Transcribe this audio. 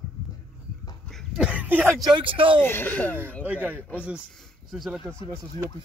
Ja, ek joke so. Okay, ons is, soos julle kan sien, is ons hier op die